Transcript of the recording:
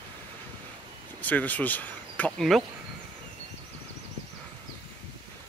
See, this was cotton mill.